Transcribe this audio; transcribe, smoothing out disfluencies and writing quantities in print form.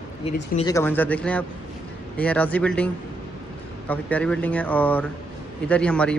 ये इसके नीचे का मंज़र देख लें आप। ये है राज़ी बिल्डिंग, काफ़ी प्यारी बिल्डिंग है। और इधर ही हमारी।